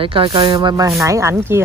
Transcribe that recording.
Để coi coi mà hồi nãy ảnh chia.